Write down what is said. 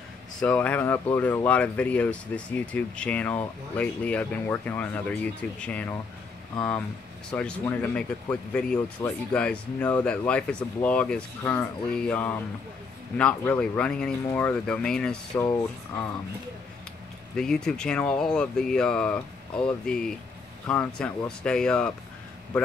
So I haven't uploaded a lot of videos to this YouTube channel lately. I've been working on another YouTube channel. So I just wanted to make a quick video to let you guys know that Life is a Blog is currently not really running anymore. The domain is sold. The YouTube channel, all of the content will stay up, but